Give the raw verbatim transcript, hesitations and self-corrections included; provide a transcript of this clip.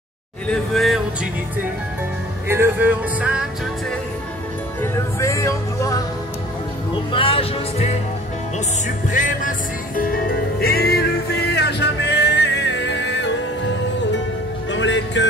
Élevé en dignité, élevé en sainteté, élevé en gloire, en majesté, en suprématie, élevé à jamais, oh, dans les cœurs.